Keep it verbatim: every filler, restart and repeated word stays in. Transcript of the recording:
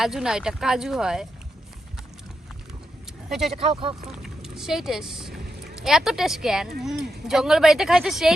কাজু না, এটা কাজু হয়। হয়েছে, হয়েছে, খাও খাও খাও। সেই টেস্ট, এত টেস্ট কেন? জঙ্গল বাড়িতে খাইতে সেই।